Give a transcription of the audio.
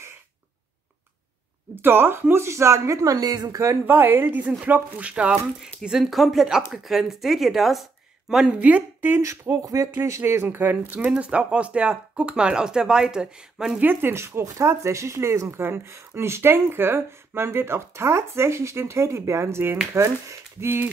Doch, muss ich sagen, wird man lesen können, weil die sind Blockbuchstaben, die sind komplett abgegrenzt. Seht ihr das? Man wird den Spruch wirklich lesen können. Zumindest auch aus der, guckt mal, aus der Weite. Man wird den Spruch tatsächlich lesen können. Und ich denke, man wird auch tatsächlich den Teddybären sehen können. Die